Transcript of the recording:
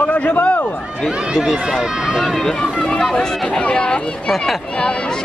Du willst auch, oder? Ja. Ja.